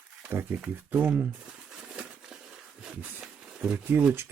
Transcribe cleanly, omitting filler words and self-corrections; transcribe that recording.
Так як і в тому. Якісь крутілочки.